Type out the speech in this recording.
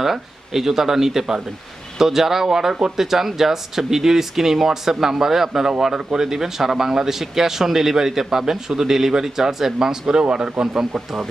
এই জুতাটা নিতে পারবেন। তো যারা অর্ডার করতে চান জাস্ট ভিডিওর স্ক্রিনে ইমো হোয়াটসঅ্যাপ নাম্বারে আপনারা অর্ডার করে দিবেন। সারা বাংলাদেশে ক্যাশ অন ডেলিভারিতে পাবেন, শুধু delivery charge advance করে অর্ডার কনফার্ম করতে হবে।